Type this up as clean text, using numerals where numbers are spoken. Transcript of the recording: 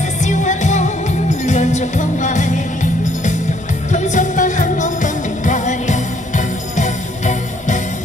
笑一方，論盡康米，推進不肯安分名位。